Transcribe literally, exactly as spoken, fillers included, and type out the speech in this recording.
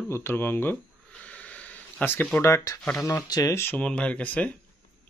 উত্তরবঙ্গ। আজকে প্রোডাক্ট পাঠানো হচ্ছে সুমন ভাইয়ের কাছে।